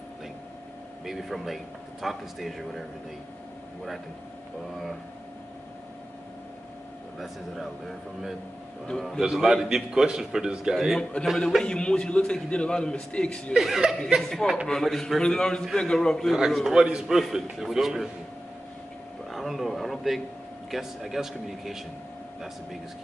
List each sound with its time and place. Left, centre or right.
1.0 s speech: centre
9.2 s a man's voice: centre
11.3 s speech: centre
13.7 s speech: centre
16.3 s a man's voice: centre
19.3 s a sound: centre
20.7 s speech: centre